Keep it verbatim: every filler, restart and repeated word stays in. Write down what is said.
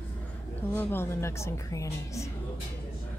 I love all the nooks and crannies.